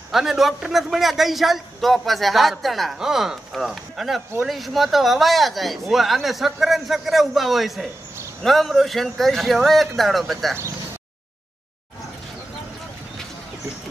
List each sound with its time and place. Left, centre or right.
0.1 s a man's voice: centre